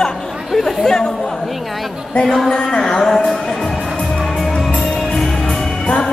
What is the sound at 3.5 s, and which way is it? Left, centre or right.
Music, centre.